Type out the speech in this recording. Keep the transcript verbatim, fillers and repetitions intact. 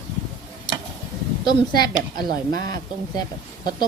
ต้มแซ่บแบบอร่อยมาก ต้มแซ่บแบบเขาต้ม